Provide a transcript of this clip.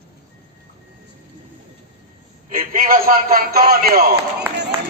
Evviva Sant'Antonio!